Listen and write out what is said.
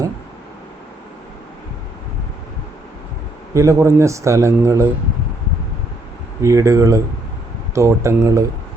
വില കുറഞ്ഞ സ്ഥലങ്ങൾ, വീടുകൾ, തോട്ടങ്ങൾ.